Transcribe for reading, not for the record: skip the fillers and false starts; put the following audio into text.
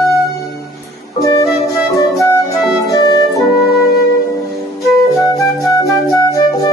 (no speech)